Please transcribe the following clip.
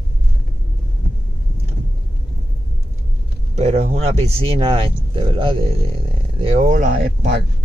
Pero es una piscina, ¿verdad? De ola, es para